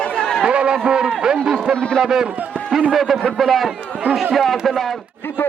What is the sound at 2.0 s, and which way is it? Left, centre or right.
A man's voice, centre.